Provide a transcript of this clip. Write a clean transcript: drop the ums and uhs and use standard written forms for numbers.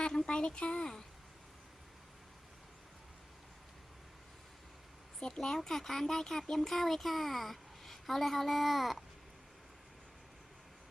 ราดลงไปเลยค่ะ เสร็จแล้วค่ะ ทานได้ค่ะ เตรียมข้าวเลยค่ะ เอาเลยเอาเลย